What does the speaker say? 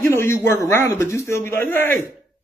You know, you work around it, but you still be like, hey.